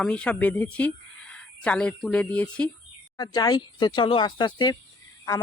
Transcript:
আমি সব বেঁধেছি, চালে তুলে দিয়েছি। আর যাই তো চলো আস্তে আস্তে।